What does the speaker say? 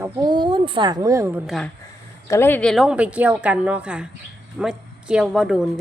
พู้นฟากเมืองพู้นค่ะ ก็เลยได้ลงไปเกี่ยวกันเนาะค่ะ มาเกี่ยวบ่โดน